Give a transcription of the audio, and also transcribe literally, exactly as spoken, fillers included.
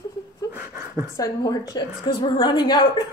Send more chips because we're running out.